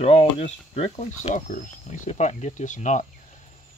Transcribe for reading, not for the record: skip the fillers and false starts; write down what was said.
They're all just strictly suckers. Let me see if I can get this knot.